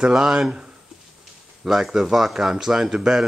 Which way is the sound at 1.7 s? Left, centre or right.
Centre.